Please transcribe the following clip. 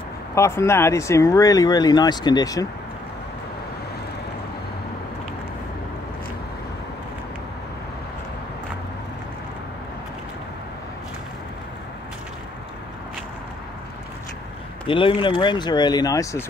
Apart from that, it's in really, really nice condition. The aluminum rims are really nice as